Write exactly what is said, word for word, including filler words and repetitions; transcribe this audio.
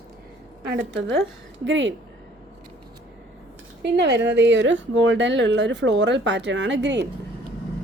അടുത്തത് ഗ്രീൻ. പിന്നെ വരുന്നത് ഈ ഒരു ഗോൾഡനിലുള്ള ഒരു ഫ്ലോറൽ പാറ്റേൺ ആണ്, ഗ്രീൻ.